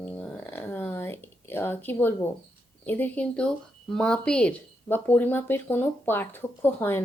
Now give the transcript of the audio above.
কি বলবো, এদের কিন্তু মাপের বা পরিমাপের কোনো পার্থক্য হয়।